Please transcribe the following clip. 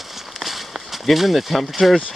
Given the temperatures,